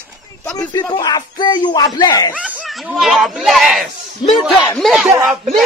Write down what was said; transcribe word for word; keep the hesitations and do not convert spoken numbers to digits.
People are saying you are blessed. You are blessed. Meet them, meet them, meet.